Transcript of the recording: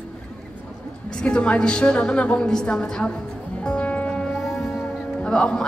Es geht um all die schönen Erinnerungen, die ich damit habe. Aber auch um